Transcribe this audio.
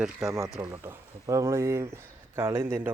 എടുക്കാൻ മാത്രമേ ഉള്ളൂ കേട്ടോ. അപ്പോൾ നമ്മൾ ഈ കളയും ഇതിന്റെ.